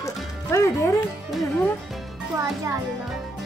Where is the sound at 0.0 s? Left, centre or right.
Left.